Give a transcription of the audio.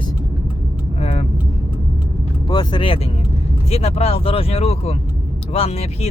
Посередині. Згідно правил дорожнього руху, вам необхідно.